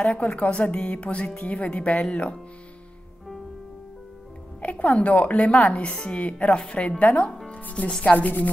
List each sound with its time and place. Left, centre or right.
0.2 s speech: left
1.2 s speech: left
1.8 s speech: left
4.6 s speech: left
7.0 s speech: left
7.5 s music: left
8.0 s speech: left